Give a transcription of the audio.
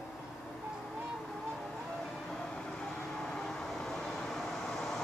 (no speech)